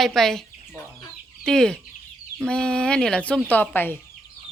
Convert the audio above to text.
ไป บ่ ติแม่นี่ล่ะซุ่มต่อไป